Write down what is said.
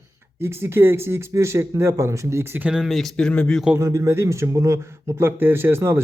X2 eksi x1 şeklinde yapalım. Şimdi x2'nin mi x1'in mi büyük olduğunu bilmediğim için bunu mutlak değer içerisine alacağım.